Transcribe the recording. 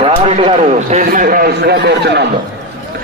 రామరెడ్డి గారు స్టేజ్ మీద రావాల్సిందిగా కోరుతున్నాము.